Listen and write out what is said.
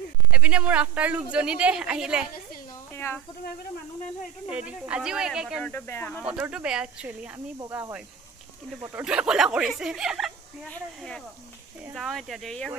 এইপিনে মোৰ আফটাৰ লুকজনী দেই আহিলে। ৰেডি। আজিও একে। বতৰটো বেয়া একচুৱেলি, আমি বগা হয় কিন্তু বতৰটোৱে ক'লা কৰিছে। যাওঁ এতিয়া, দেৰিয়ে।